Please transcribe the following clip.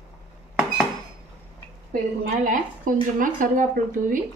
இப்போ இதுக்கு மேலே கொஞ்சமாக கருவேப்பிலை தூவி.